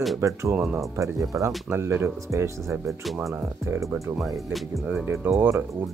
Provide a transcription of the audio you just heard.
Bedroom ഒന്ന് പരിചയപ്പെടാം. നല്ലൊരു സ്പേഷ്യസ് ബെഡ്റൂമാണ് തേർഡ് ബെഡ്റൂമായി ലഭിക്കുന്നത്. ഇതിന്റെ ഡോറ് വുഡ്.